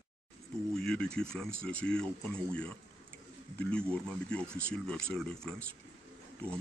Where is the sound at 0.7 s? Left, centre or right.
Centre.